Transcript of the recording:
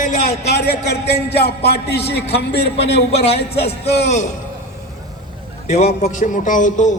कार्यकर्त्यांच्या पाठीशी खंबीरपणे उभं राहायचं असतं, तेव्हा पक्ष मोठा होतो.